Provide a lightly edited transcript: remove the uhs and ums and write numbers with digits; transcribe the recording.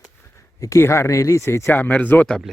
Який гарний ліс, і ця мерзота, блядь.